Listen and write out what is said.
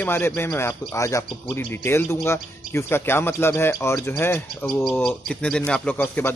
बारे में मैं आपको आज आपको पूरी डिटेल दूंगा कि उसका क्या मतलब है और जो है वो कितने दिन में आप लोग का उसके बाद।